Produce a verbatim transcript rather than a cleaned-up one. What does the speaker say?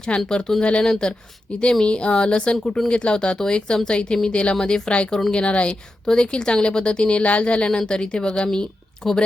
छान परतून झाल्यानंतर इथे मी लसण कुटून घेतला होता, तो एक चमचा इथे मी तेलामध्ये फ्राय करून घेणार आहे. तो देखील चांगल्या पद्धतीने लाल झाल्यानंतर इथे बघा मी खोबऱ्या.